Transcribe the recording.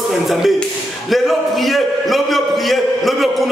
Na Nzambe. Lelo prie, lobi oprie, lobi okuna.